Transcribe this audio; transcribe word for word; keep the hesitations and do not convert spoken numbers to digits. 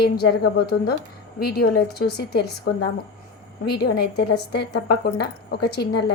ఏం జరగబోతుందో వీడియోలో చూసి తెలుసుకుందాము. వీడియోనైతే నచ్చితే తప్పకుండా ఒక చిన్న.